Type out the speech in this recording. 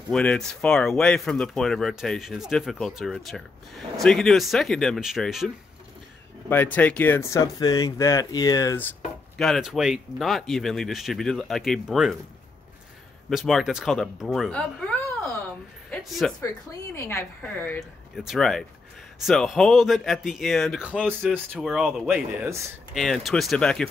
When it's far away from the point of rotation, it's difficult to return. So you can do a second demonstration by taking something that is got its weight not evenly distributed, like a broom. Miss Mark, that's called a broom. A broom! It's used for cleaning, I've heard. It's right. So hold it at the end closest to where all the weight is and twist it back and